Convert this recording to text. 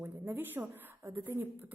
Навіщо дитині